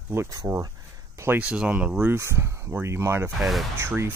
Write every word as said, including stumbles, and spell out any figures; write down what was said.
Look for places on the roof where you might have had a tree.